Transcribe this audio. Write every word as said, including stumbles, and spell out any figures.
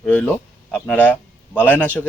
রইল। আপনারা বালাইনাশকের।